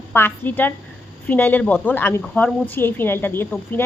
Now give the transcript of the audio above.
5 litre ফিনাইলের বোতল, আমি ঘর মুছি এই ফিনাইলটা দিয়ে। তো ফিনাইল।